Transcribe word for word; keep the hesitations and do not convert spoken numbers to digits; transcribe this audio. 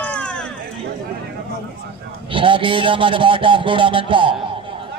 Shakeel Ahmad Bhat of Gora Manta.